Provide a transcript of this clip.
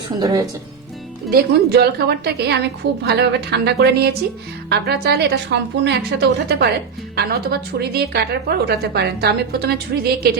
সুন্দর হয়েছে। দেখুন, জলখাবারটাকে আমি খুব ভালোভাবে ঠান্ডা করে নিয়েছি। আপনারা চাইলে এটা সম্পূর্ণ একসাথে ওঠাতে পারেন, আর নতুবা ছুরি দিয়ে কাটার পর ওঠাতে পারেন। তো আমি প্রথমে ছুরি দিয়ে কেটে